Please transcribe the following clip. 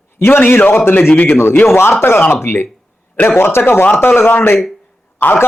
ഇവൻ ഈ ലോകത്തല്ലേ ജീവിക്കുന്നത്? ഈ വാർത്തകൾ കാണത്തില്ലേ? അല്ലെ, കുറച്ചൊക്കെ വാർത്തകൾ കാണണ്ടേ? ആൾക്കാർ.